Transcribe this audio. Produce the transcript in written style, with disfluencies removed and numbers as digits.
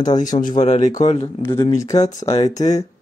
L'interdiction du voile à l'école de 2004 a été.